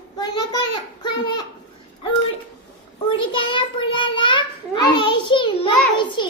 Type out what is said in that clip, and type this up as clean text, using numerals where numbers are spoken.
ఉడికినప్పుడల్లా.